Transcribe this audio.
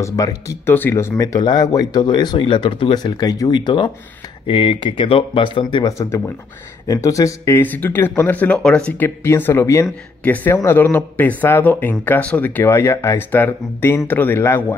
Barquitos y los meto al agua y todo eso, y la tortuga es el kaiju y todo, que quedó bastante, bastante bueno. Entonces, si tú quieres ponérselo, ahora sí que piénsalo bien, que sea un adorno pesado en caso de que vaya a estar dentro del agua.